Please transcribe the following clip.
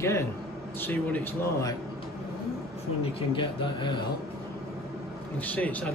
Again, see what it's like. If only you can get that out. You can see it's had